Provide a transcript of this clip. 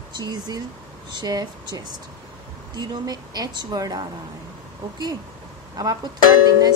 Chisel, chef, chest, तीनों में H word आ रहा है। ओके, अब आपको थर्ड देखना है।